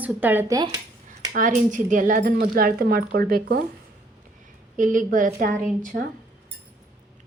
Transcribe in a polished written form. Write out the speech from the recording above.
ಸುತ್ತಳತೆ 6 ಇಂಚ್ ಇದೆಯಲ್ಲ, ಅದನ್ನು ಮೊದಲು ಅಳತೆ ಮಾಡ್ಕೊಳ್ಬೇಕು. ಇಲ್ಲಿಗೆ ಬರುತ್ತೆ 6 ಇಂಚು.